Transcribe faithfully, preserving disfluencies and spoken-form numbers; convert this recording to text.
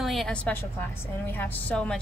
A special class, and we have so much.